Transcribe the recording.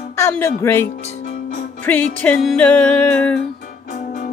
I'm the great pretender.